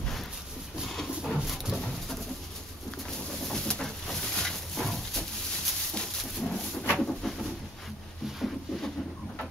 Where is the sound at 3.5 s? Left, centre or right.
Centre.